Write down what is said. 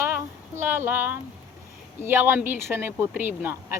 Ла-ла. Я вам більше не потрібна. А